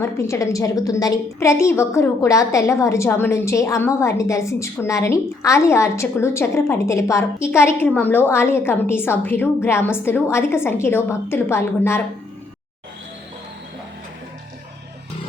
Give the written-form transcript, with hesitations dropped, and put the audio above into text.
సమర్పించడం జరుగుతుందని, ప్రతి ఒక్కరూ కూడా తెల్లవారుజాము నుంచే అమ్మవారిని దర్శించుకున్నారని ఆలయ అర్చకులు చక్రపాణి తెలిపారు. ఈ కార్యక్రమంలో ఆలయ కమిటీ సభ్యులు, గ్రామస్తులు, అధిక సంఖ్యలో భక్తులు పాల్గొన్నారు.